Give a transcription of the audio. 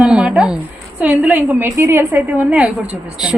అనమాట. సో ఇందులో ఇంకా మెటీరియల్స్ అయితే ఉన్నాయి, అవి కూడా చూపిస్తాను.